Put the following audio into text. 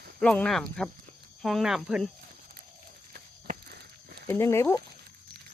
ร่องน้ำครับ ห้องน้ำเพิ่น เป็นยังไงบุ